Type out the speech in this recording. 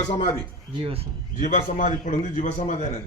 సమాధి, జీవ సమాధి ఇప్పుడు ఉంది. జీవ సమాధి అనేది.